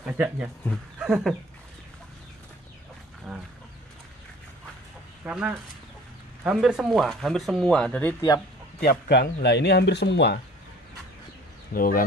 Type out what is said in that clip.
Kayaknya. Nah, karena hampir semua dari tiap tiap gang. Lah, ini hampir semua. Tuh kan.